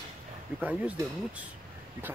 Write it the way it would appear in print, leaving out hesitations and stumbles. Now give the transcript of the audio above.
You can use the roots. You can